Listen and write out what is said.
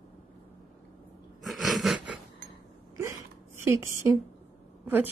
Фикси. What?